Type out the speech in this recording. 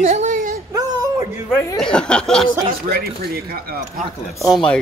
LA yet? No, he's right here. He's ready for the apocalypse. Oh my.